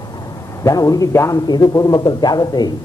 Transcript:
தன ஒதுக்கி தியானம் செய்து பொதுமக்கள் தியாகத்தை.